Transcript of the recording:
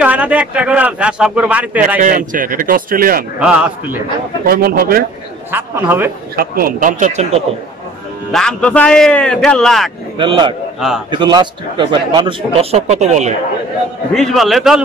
হয় না, একটা করে আনছে, আর সব করে বাড়িতে রাখে। একটাই আনছেন। এটা কি অস্ট্রেলিয়ান? হ্যাঁ, অস্ট্রেলিয়া। কয় মণ হবে? 7 মণ হবে। 7 মণ। দাম চাচ্ছেন কত? দাম তো চাই 1.5 লাখ। 1.5 লাখ। হ্যাঁ। কিন্তু লাস্ট মানুষ দর্শক কত বলে? 20 বলে, 10।